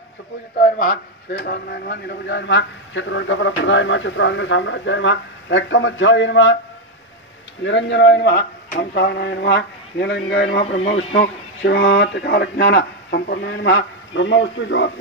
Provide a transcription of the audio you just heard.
సుపూజితాయ నమః, శ్వేతానాయ నమః, నిరభుజాయ నమః, చతుర్వర్గఫలప్రదాయ నమః, చతురాంగ సామ్రాజ్యాయ నమః, రక్తమధ్యాయ నమః, నిరంజనాయ నమః, హంసానాయ నమః, నీలలింగాయ నమః, బ్రహ్మ విష్ణు శివాత్రికాలజ్ఞాన సంపన్నాయ నమః, బ్రహ్మ విష్ణు.